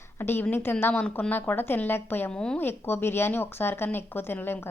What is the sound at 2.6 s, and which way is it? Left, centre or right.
A woman's voice, left.